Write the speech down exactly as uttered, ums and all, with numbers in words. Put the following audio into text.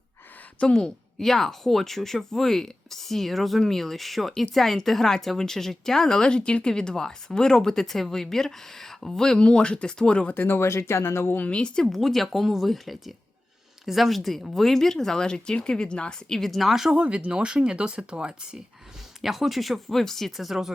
Тому я хочу, щоб ви всі розуміли, що і ця інтеграція в інше життя залежить тільки від вас. Ви робите цей вибір, ви можете створювати нове життя на новому місці в будь-якому вигляді. Завжди вибір залежить тільки від нас і від нашого відношення до ситуації. Я хочу, щоб ви всі це зрозуміли.